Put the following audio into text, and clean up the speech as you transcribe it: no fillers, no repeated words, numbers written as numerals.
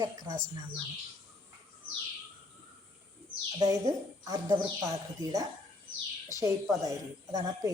ചക്രാസന എന്നാണ്. അതായത് അർദ്ധവൃത്താകൃതിയുടെ ഷേപ്പ് അതായിരിക്കും. അതാണ് ആ പേര്.